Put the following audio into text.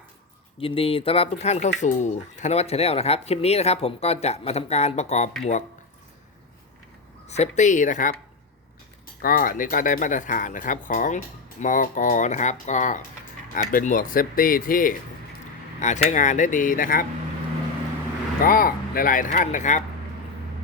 ยินดีต้อนรับทุกท่านเข้าสู่ธนวัฒน์ Channel นะครับ คลิปนี้นะครับผมก็จะมาทำการประกอบหมวก safety นะครับ ก็นี่ก็ได้มาตรฐานนะครับของมกนะครับ ก็ เป็นหมวก safety ที่ ใช้งานได้ดีนะครับ ก็หลายๆท่านนะครับ